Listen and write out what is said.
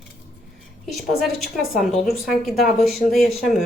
Hiç pazara çıkmasam da olur. Sanki dağ başında yaşamıyorum.